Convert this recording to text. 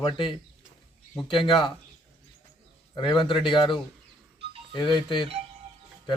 కాబట్టి ముఖ్యంగా రేవంత్ రెడ్డి గారు ఏదైతే